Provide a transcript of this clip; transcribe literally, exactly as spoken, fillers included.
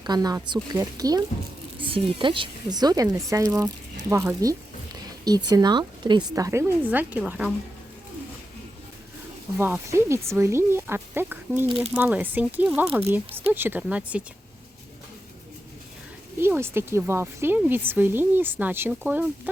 На цукерки Світоч, зоряне сяйво, вагові, і ціна триста гривень за кілограм. Вафлі від своєї лінії Артек Міні, малесенькі, вагові, сто чотирнадцять. І ось такі вафлі від своєї лінії з начинкою.